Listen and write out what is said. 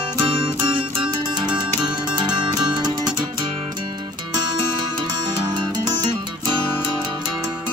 (no speech)